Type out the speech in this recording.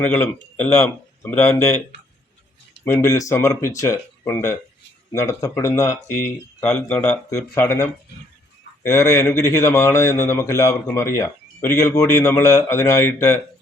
കളും എല്ലാം തമ്പുരാന്റെ മുൻപിൽ സമർപ്പിച്ച് കൊണ്ട് നടത്തപ്പെടുന്ന ഈ കാൽനട തീർത്ഥാടനം ഏറെ അനുഗ്രഹീതമാണ് എന്ന് നമുക്കെല്ലാവർക്കും അറിയാം. ഒരിക്കൽ കൂടി നമ്മൾ അതിനായിട്ട്